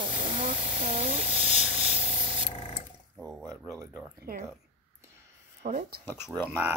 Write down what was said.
One more coat. Oh, that really darkened it up. Hold it. Looks real nice.